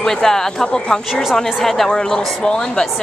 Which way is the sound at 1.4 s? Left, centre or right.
Centre.